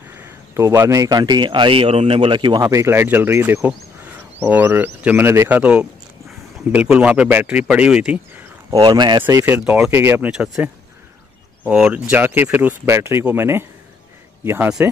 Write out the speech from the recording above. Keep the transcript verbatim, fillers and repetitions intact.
तो बाद में एक आंटी आई और उन्होंने बोला कि वहाँ पे एक लाइट जल रही है देखो, और जब मैंने देखा तो बिल्कुल वहाँ पे बैटरी पड़ी हुई थी। और मैं ऐसे ही फिर दौड़ के गया अपने छत से और जाके फिर उस बैटरी को मैंने यहाँ से।